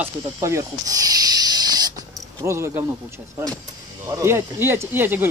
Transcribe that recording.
Так поверху. Розовое говно получается, правильно? И я тебе говорю,